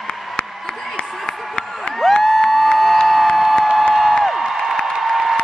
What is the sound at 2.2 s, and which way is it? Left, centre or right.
Crowd, centre.